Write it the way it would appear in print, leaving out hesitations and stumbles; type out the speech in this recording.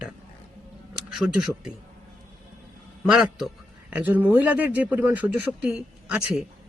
সহ্য শক্তি মারাত্মক। একজন মহিলাদের যে পরিমাণ সহ্য শক্তি আছে।